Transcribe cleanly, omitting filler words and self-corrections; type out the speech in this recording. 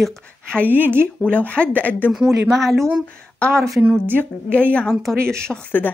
هيجي، ولو حد قدمهولي معلوم اعرف انه الضيق جاي عن طريق الشخص ده.